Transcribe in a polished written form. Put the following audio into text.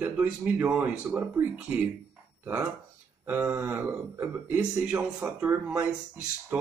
Até 2 milhões. Agora, por quê? Tá? Esse aí já é um fator mais histórico.